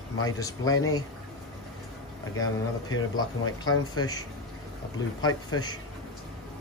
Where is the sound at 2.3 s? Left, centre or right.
Left.